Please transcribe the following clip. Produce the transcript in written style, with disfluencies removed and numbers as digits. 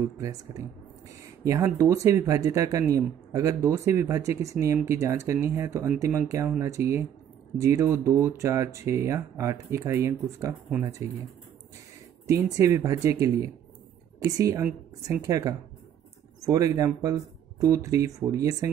Press करें। यहाँ 2 से विभाज्यता का नियम, अगर 2 से विभाज्य किसी नियम की जांच करनी है तो अंतिम अंक क्या होना चाहिए? 0, 2, 4, 6 या 8 इकाई अंक उसका होना चाहिए। 3 से विभाज्य के लिए किसी अंक संख्या का, फॉर एग्जांपल 2, 3, 4, ये संख्या।